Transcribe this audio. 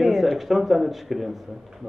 A questão está na descrença.